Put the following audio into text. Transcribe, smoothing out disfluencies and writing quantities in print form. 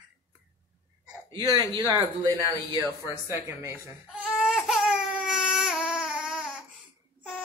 You gonna have to lay down and yell for a second, Mason.